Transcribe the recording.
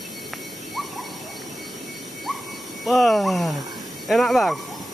Wah, enak bang.